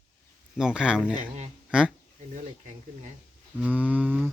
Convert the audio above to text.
น่องข้างมันเนี่ย แข็งไง ฮะ ให้เนื้อเหล็กแข็งขึ้นไง อืม